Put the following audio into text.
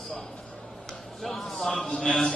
Soft as mask.